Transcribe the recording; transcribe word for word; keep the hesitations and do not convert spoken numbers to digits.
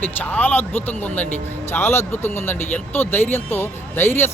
చాలా అద్భుతంగా ఉందండి, చాలా అద్భుతంగా ఉందండి. ఎంతో ధైర్యంతో ధైర్య.